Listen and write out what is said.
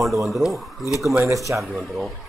வந்துடும், இதுக்கு minus charge வந்துடும்.